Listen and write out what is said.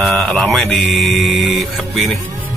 Ramai di FB ini.